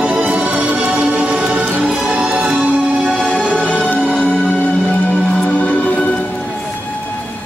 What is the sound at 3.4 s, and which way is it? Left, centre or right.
Music, left.